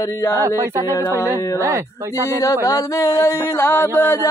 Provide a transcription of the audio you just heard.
पैसा दे के पहले, ए, पैसा दे के पहले। में अइला।